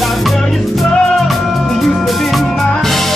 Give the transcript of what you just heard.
I tell you so. You used to be my.